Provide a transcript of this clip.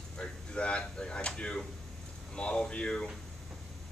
I do that. I can do a model view.